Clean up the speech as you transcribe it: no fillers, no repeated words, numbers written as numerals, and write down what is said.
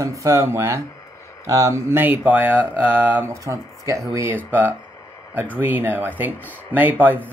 Firmware made by I'm trying to forget who he is, but Adreno, I think, made by